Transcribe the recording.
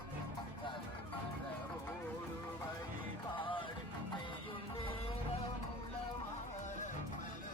வழிபாடு செய்யும் நேரமுளமாற.